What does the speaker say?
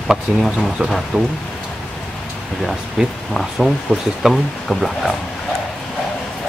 Empat sini langsung masuk satu dari Aspid, langsung full system ke belakang.